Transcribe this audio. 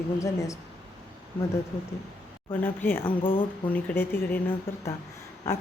निघून जाण्यास मदत होते. आपण आपली आंघोळ उरकून इकडे तिकडे न करता.